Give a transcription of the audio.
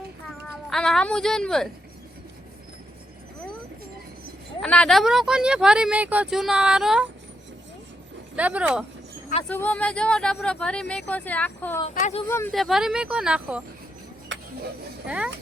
આમાં હામું જોઈને બોલ. અને આ ડબરો કોને ભરી મેકો? ચૂનો વાળો ડબરો. આ શુભમે જોવો, ડબરો ભરી મેકો છે આખો. કા શુભમ, તે ભરી મેકો નાખો? હે?